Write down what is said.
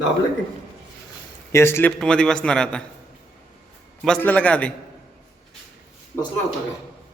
दाबलं की. यश लिफ्टमध्ये बसणार आहे आता. बसलेला का आधी? बसला होता का?